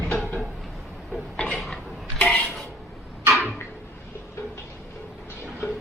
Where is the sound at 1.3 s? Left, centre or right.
Centre.